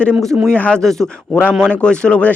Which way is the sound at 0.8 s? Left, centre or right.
Centre.